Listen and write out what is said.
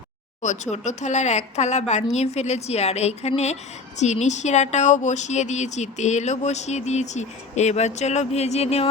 ও ছোটো থালার এক থালা বানিয়ে ফেলেছি, আর এখানে চিনি শিরাটাও বসিয়ে দিয়েছি, তেলও বসিয়ে দিয়েছি। এবার চলো ভেজে নেওয়া।